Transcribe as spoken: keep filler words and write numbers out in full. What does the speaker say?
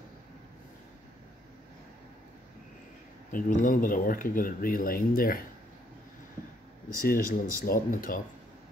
With a little bit of work, I got it realigned there. You see there's a little slot in the top.